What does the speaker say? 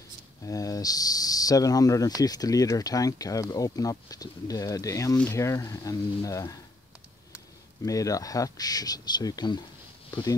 750 liter tank. I've opened up the end here and made a hatch so you can put in.